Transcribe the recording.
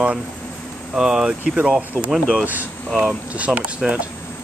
On, keep it off the windows to some extent.